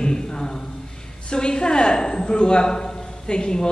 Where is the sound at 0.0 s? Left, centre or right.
Centre.